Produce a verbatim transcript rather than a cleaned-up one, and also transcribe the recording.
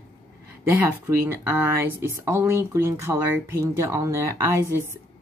They have green eyes. It's only green color painted on their eyes. It's